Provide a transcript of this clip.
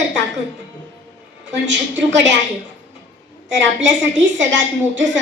ताकद पण शत्रूकडे आहे तर आपल्यासाठी सगळ्यात मोठं.